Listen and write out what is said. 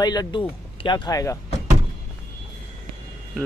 भाई लड्डू क्या खाएगा?